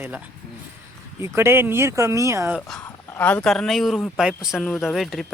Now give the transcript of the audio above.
ಇಲ್ಲ. ಈ ಕಡೆ ನೀರು ಕಮ್ಮಿ ಆದ ಕಾರಣ ಇವರು ಪೈಪ್ ಸಣ್ಣ ಇದಾವೆ, ಡ್ರಿಪ್.